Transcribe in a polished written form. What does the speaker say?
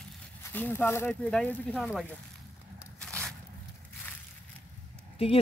3 साल का ही पेड़ है ये भी किसान भाइयों।